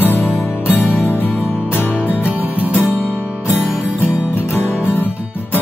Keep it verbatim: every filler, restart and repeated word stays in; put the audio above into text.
(no speech)